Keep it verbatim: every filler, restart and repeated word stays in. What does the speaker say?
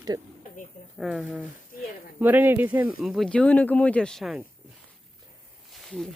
ಹಾಂ ಹಾಂ ಮುರಣಿ ಡಿಸೆಂಬ ಜೂನುಗೆ ಮೂಜಿ ವರ್ಷ ಉಂಟು.